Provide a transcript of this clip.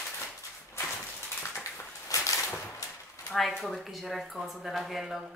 Ah, ecco perché c'era il coso della Kellogg.